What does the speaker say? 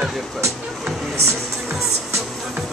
Real quick.